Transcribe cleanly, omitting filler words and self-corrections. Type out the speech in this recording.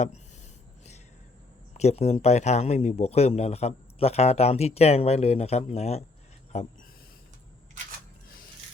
เก็บเงินปลายทางไม่มีบวกเพิ่มแล้วนะครับ ราคาตามที่แจ้งไว้เลยนะครับนะครับ